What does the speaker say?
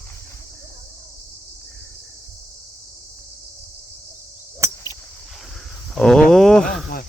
오.